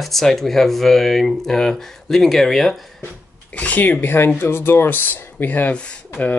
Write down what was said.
Left side we have a living area. Here behind those doors we have